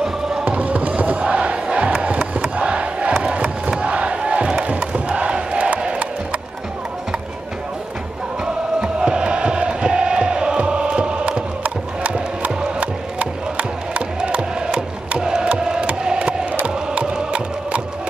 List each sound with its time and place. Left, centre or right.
0.5 s fireworks: right
1.2 s crowd: right
9.0 s chant: right
12.8 s music: right
16.6 s chant: right